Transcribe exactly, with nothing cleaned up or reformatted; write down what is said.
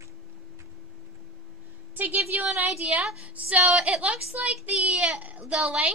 To give you an idea, so it looks like the, the length